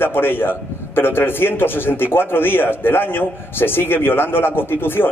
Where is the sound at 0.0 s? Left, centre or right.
Left.